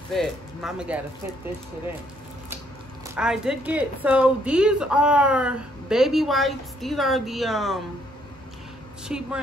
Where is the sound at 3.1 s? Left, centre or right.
Centre.